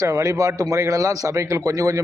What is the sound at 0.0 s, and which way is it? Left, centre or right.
A man's voice, right.